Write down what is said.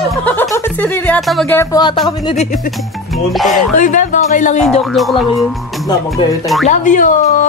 Si Riri ata, mag-epo ata kami ni Riri. Uy, Beb, okay lang yun. Joke-joke lang yun. Na, mag-bear tayo. Love you!